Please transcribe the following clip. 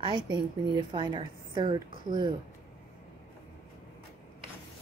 I think we need to find our third clue.